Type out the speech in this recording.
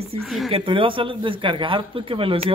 Sí, que tú le vas a descargar, pues que me lo decía.